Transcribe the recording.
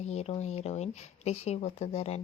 Hero heroine Rishi Vasudhara.